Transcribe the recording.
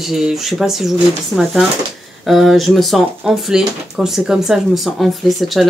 Je sais pas si je vous l'ai dit ce matin, je me sens enflée. Quand c'est comme ça, je me sens enflée. Cette chaleur.